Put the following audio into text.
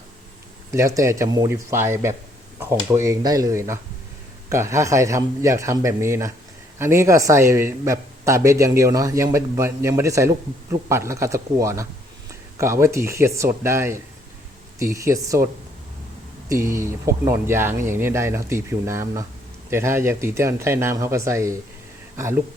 แล้วแต่จะ modify แบบของตัวเองได้เลยเนาะ ก็ถ้าใครทำอยากทำแบบนี้นะ อันนี้ก็ใส่แบบตาเบ็ดอย่างเดียวเนาะยังไม่ได้ใส่ลูกปัดแล้วก็ตะกั่วนะ ก็เอาไว้ตีเขียดสดได้ ตีเขียดสด ตีพวกหนอนยางอย่างนี้ได้เนาะตีผิวน้ำเนาะแต่ถ้าอยากตีใต้น้ำเขาก็ใส่ ลูก